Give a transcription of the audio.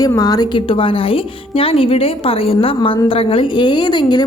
മാറിക്കിട്ടുവാനായി ഞാൻ ഇവിടെ പറയുന്ന മന്ത്രങ്ങളിൽ ഏതെങ്കിലും